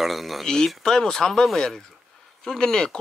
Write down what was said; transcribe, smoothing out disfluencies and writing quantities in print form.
1杯も3杯もやれる。それでね。